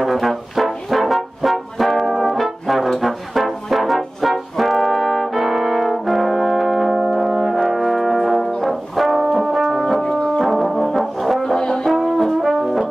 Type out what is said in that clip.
(no speech)